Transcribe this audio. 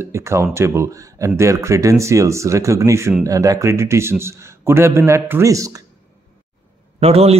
accountable, and their credentials, recognition, and accreditations could have been at risk. Not only